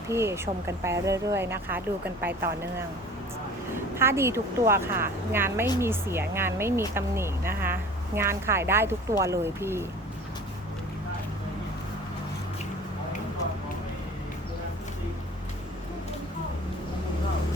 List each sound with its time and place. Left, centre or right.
0.1 s speech: centre
3.9 s speech: centre